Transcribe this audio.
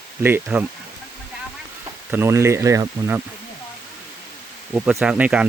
เละครับ ถนนเละเลยครับคุณครับ อุปสรรคในการ